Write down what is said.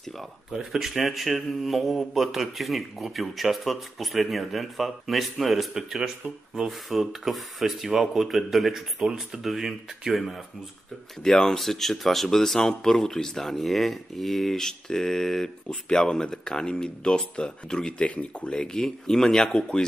Фестивала. Прави впечатление, че много атрактивни групи участват в последния ден. Това наистина е респектиращо в такъв фестивал, който е далеч от столицата, да видим такива имена в музиката. Надявам се, че това ще бъде само първото издание и ще успяваме да каним и доста други техни колеги. Има няколко